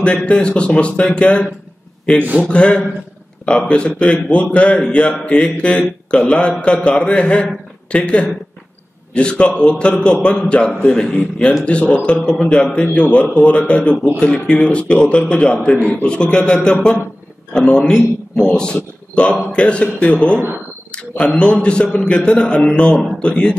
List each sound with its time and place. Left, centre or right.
0.0 s a man's voice: centre